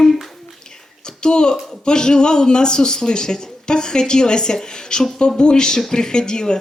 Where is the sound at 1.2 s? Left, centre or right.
Left.